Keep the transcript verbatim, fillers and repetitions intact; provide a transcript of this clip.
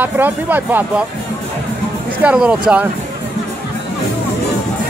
Pop it up. He might pop up. He's got a little time.